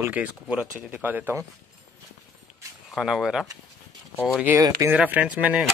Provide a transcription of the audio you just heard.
खोल के इसको पूरा अच्छे से दिखा देता हूँ खाना वगैरह। और ये पिंजरा फ्रेंड्स मैंने।